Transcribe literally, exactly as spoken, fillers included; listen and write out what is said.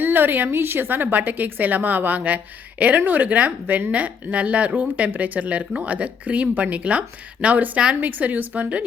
நல்ல ஒரு யமீஷியஸான butter cake செய்யலாமா? வாங்க. இரநூறு கிராம் வெண்ணெய் நல்லா ரூம் டெம்பரேச்சரில் இருக்கணும். அதை க்ரீம் பண்ணிக்கலாம். நான் ஒரு stand mixer use பண்ணுறேன்.